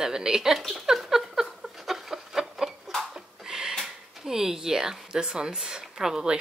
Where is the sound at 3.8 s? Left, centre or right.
Centre.